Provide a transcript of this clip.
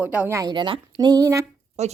เจ้าใหญ่แล้วนะ หนีนะ